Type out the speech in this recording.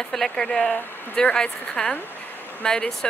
Even lekker de deur uitgegaan. Muiden is zo.